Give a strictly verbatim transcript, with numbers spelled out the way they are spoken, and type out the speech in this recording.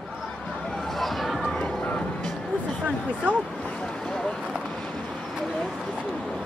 Ouh, ça sent le poisson.